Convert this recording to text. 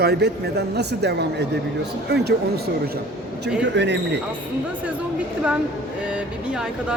Kaybetmeden nasıl devam edebiliyorsun? Önce onu soracağım. Çünkü önemli. Aslında sezon bitti. Ben bir ay kadar.